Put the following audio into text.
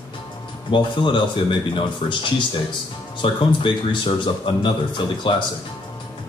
While Philadelphia may be known for its cheesesteaks, Sarcone's Bakery serves up another Philly classic.